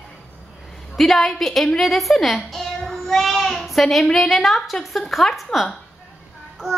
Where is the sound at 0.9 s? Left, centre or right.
Centre.